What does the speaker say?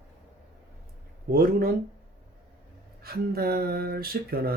월운은 한 달씩 변화.